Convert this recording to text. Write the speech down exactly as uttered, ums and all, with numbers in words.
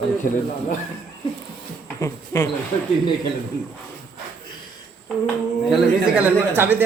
খেলে। তিনটে খেলে দেন। খেলেন, নিচে খেলেন, চাবি।